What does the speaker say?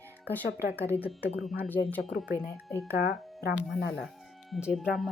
कशा प्रकारे दत्तगुरू महाराजांच्या कृपेने एका ब्राह्मणाला, म्हणजे ब्राह्मण.